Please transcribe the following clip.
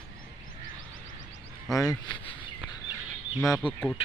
आए मैं आपको कोठी।